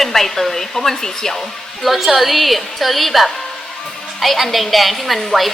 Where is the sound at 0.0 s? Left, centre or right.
Centre.